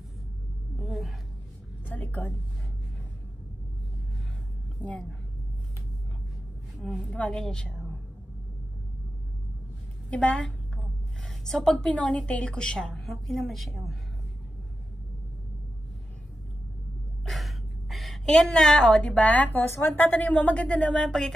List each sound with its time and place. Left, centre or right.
0.7 s a sound: centre
1.9 s a sound: left
4.7 s a woman's voice: centre
7.1 s a woman's voice: centre
10.0 s a woman's voice: centre
17.2 s a woman's voice: centre